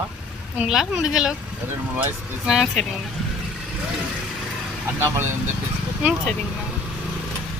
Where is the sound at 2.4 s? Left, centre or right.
Centre.